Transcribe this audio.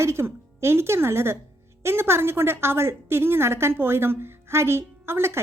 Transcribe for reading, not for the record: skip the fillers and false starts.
ആയിരിക്കും എനിക്ക് നല്ലത് എന്ന് പറഞ്ഞുകൊണ്ട് അവൾ തിരിഞ്ഞു നടക്കാൻ പോയതും ഹരി അവളെ.